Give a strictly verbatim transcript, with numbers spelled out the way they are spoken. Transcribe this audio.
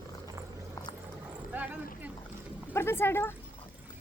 ഇപ്പുറത്തെ സൈഡ് വാ.